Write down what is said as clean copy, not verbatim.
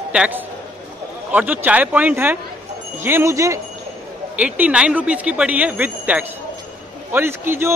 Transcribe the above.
Tax. और जो चाय पॉइंट है ये मुझे 89 रुपीज़ की पड़ी है विद टैक्स। और इसकी जो